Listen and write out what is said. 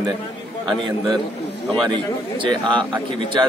આની અંદર અમારી જે આ આખી વિચાર.